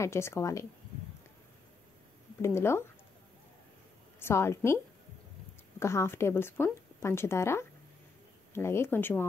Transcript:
Add చేసుకోవాలి. ఇప్పుడు ఇందులో సాల్ట్ని, ఒక half table spoon పంచదార, అలాగే కొంచెం.